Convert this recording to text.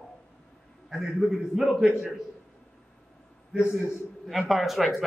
And then if you look at this middle picture, this is The Empire Strikes Back.